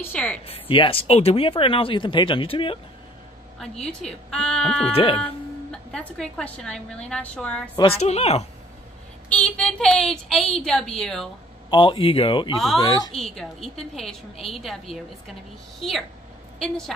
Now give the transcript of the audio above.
T-shirts. Yes. Oh, did we ever announce Ethan Page on YouTube yet? On YouTube. I don't think we did. That's a great question. I'm really not sure. Well, let's do it now. Ethan Page, AEW. All Ego, Ethan Page. All Ego. Ethan Page from AEW is going to be here in the shop.